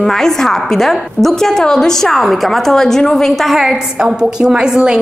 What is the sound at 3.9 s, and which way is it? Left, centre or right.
A woman's voice, centre.